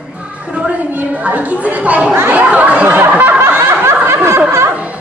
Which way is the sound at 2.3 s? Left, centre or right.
Right.